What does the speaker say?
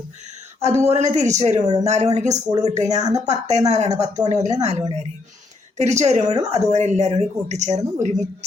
അതുപോലെ തന്നെ തിരിച്ചു വരുമ്പോഴും 4 മണിക്ക് സ്കൂൾ വിട്ട് കഴിഞ്ഞാൽ അന്ന് 10:04 10 മണി മുതൽ 4 മണി വരെ. തിരിച്ചു വരുമ്പോഴും അതുപോലെ എല്ലാവരും കൂടി കൂട്ടിച്ചേർന്ന് ഒരുമിച്ച്.